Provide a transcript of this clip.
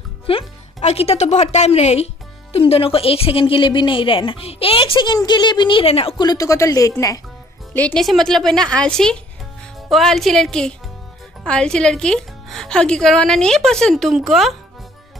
अंकिता तो बहुत टाइम रहेगी, तुम दोनों को एक सेकंड के लिए भी नहीं रहना, एक सेकंड के लिए भी नहीं रहना। कुलुतु को तो लेटना है, लेटने से मतलब है ना आलसी। ओ आलसी लड़की, आलसी लड़की, हगी करवाना नहीं पसंद तुमको।